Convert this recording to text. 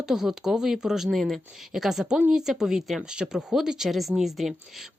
Ротоглоткової порожнини, яка заповнюється повітрям, що проходить через ніздрі.